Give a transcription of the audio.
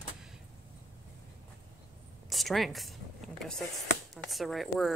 Strength. I guess that's the right word.